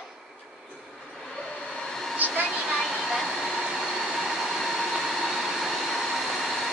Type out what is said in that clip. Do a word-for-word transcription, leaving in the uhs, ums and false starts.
下に参ります。